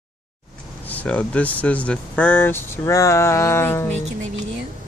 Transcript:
So this is the first round. Are you making a video?